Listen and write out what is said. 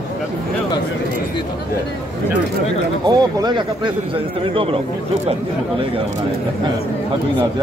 O, kolega kao predsjedniče, jeste vi dobro? Super, mi smo kolega, onaj, kako inače.